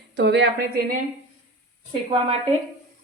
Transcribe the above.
તો હવે આપણે તેને શેકવા માટે.